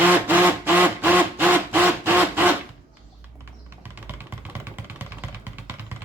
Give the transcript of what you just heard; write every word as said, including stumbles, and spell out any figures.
(no speech)